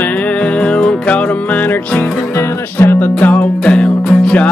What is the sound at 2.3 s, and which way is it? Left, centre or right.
Music, left.